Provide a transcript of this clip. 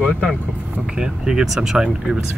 Gold Kopf. Okay, hier gibt es anscheinend übelst